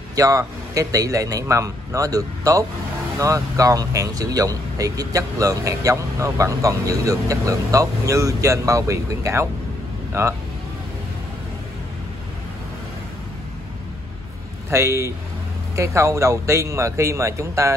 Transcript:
cho cái tỷ lệ nảy mầm nó được tốt, nó còn hạn sử dụng thì cái chất lượng hạt giống nó vẫn còn giữ được chất lượng tốt như trên bao bì khuyến cáo. Đó. Thì cái khâu đầu tiên mà khi mà chúng ta